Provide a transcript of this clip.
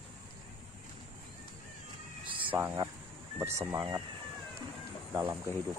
Sangat bersemangat dalam kehidupan.